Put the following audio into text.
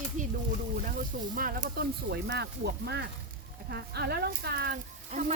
ที่ดูนะเขาสูงมากแล้วก็ต้นสวยมากอวบมากนะคะแล้วร่องกลางทำไม